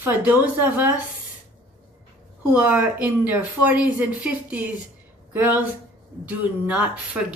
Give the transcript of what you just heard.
For those of us who are in their 40s and 50s, girls, do not forget.